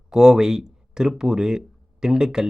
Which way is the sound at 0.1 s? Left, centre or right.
Centre.